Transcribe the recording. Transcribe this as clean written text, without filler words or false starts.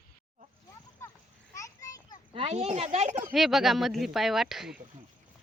हे बघा मधली पायवाट.